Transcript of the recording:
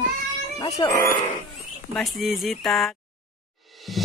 Masuk. Mas Zizita.